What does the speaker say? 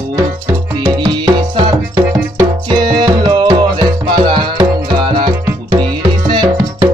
Kutirisar, quien lo desparangara kutirise.